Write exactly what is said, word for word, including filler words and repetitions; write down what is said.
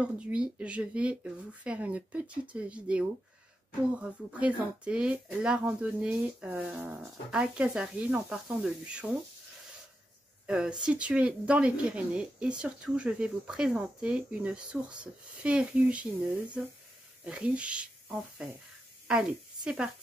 Aujourd'hui, je vais vous faire une petite vidéo pour vous présenter la randonnée euh, à Cazarilh en partant de Luchon, euh, située dans les Pyrénées. Et surtout, je vais vous présenter une source ferrugineuse riche en fer. Allez, c'est parti!